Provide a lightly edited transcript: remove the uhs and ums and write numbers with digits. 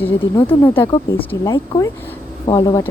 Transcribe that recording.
যদি নতুন হয়ে থাকো, পেজটি লাইক করে ফলো বাটন।